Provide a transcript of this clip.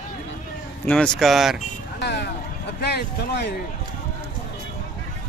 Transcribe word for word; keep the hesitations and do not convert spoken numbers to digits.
नमस्कार. ಚಲೋ.